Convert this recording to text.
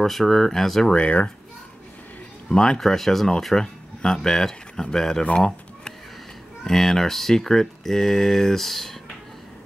Sorcerer as a rare. Mind Crush as an ultra. Not bad. Not bad at all. And our secret is